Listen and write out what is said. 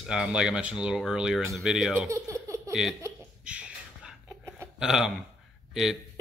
Like I mentioned a little earlier in the video, it